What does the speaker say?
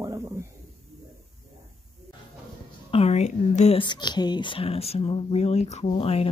One of them. All right, this case has some really cool items.